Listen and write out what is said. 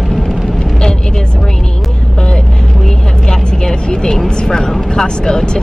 And it is raining, but we have got to get a few things from Costco today.